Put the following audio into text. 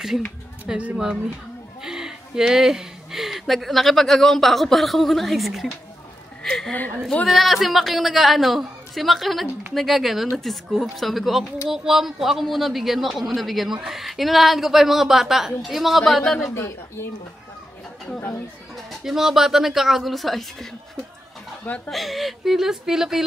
Cream. Ay, si Mami. Yay! Nakipag-agawan pa ako para kumuha ng ice cream. Buti na lang si Mac yung nag-ano. Si Mac yung nagagano, nag-scoop. Sabi ko, ako kukuha mo, ako muna bigyan mo, ako muna bigyan mo. Inunahan ko pa yung mga bata. Yung mga bata Oo. Yung mga bata nagkakagulo sa ice cream. Bata. Pila, pila, pila.